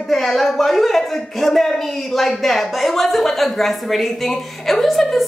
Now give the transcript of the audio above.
That? Like, why you had to come at me like that? But it wasn't like aggressive or anything. It was just like this.